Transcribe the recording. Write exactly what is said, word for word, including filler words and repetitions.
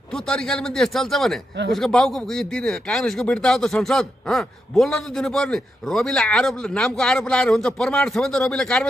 त्यो तरिकाले पनि देश चल्छ भने उसको बाउको दिन काङ्ग्रेसको बिर्ता हो त संसद। बोल्न त दिनुपर्ने। रविलाई आरोप, नामको आरोप लगाएर हुन्छ, प्रमाण छ भने त रविलाई कारवाही।